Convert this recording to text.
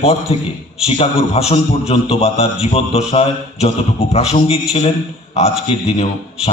পর থেকে শিকাগোর ভাষণ পর্যন্ত বা তার জীবদ্দশায় যতটুকু প্রাসঙ্গিক ছিলেন, আজকের দিনেও।